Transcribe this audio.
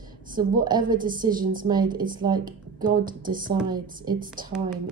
So whatever decision's made, it's like God decides it's time.